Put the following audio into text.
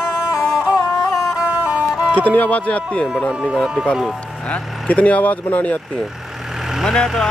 कितनी आवाज़ें आती हैं निकालनी? हाँ? कितनी आवाज़ बनानी आती है? मैंने तो।